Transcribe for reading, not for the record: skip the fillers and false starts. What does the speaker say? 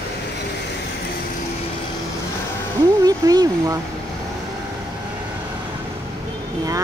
Oh, wait, wait. Yeah.